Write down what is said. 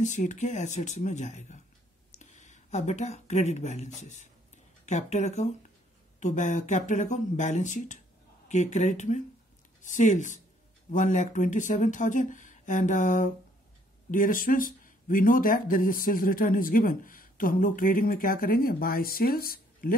Sheet के assets में जाएगा। अब बेटा credit balances, capital account, तो capital account balance sheet के क्रेडिट में, sales 1,27,000 and dear students, we know that there is sales return is given, तो हम लोग ट्रेडिंग में क्या करेंगे, बाय सेल्स।